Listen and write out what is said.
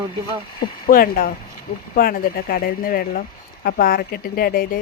ഉപ്പ് കണ്ടോ, ഉപ്പാണിത് കേട്ടോ. കടലിൽ നിന്ന് വെള്ളം ആ പാറക്കെട്ടിന്റെ ഇടയിൽ.